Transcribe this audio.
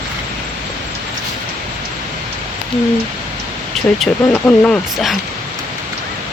Tshuav lub no ua noog xwb.